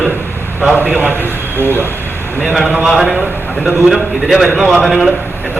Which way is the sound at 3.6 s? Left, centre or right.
Centre.